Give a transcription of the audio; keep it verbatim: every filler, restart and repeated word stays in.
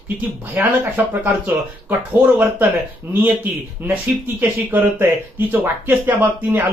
किती भयानक अशा प्रकारचं कठोर वर्तन नियती, नशीब तिच्याशी करत आहे. तिचं वाक्यच त्या बाबतीने आलं.